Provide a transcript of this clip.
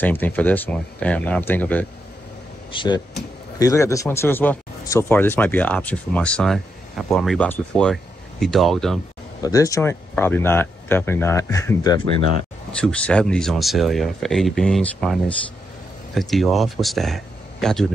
Same thing for this one. Damn, now I'm thinking of it. Shit. Can you look at this one too as well? So far, this might be an option for my son. I bought him Reeboks before. He dogged them. But this joint, probably not. Definitely not. Definitely not. 270s on sale, yo. For 80 beans, minus 50 off. What's that? Y'all do the